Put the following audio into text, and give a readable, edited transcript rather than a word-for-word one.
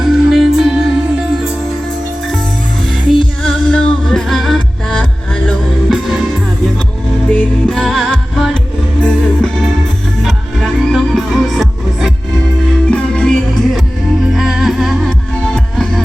หนึ่ง ยามน้องหลับตาลงภาพยังคงติดตาบ่ลืมบางครั้งต้องเหงาเศร้าซึมเพราะคิดถึงอา